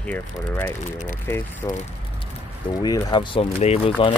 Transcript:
Here for the right wheel. Okay, so the wheel have some labels on it.